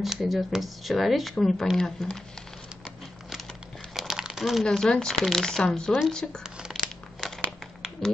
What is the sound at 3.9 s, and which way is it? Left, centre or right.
Crumpling, centre.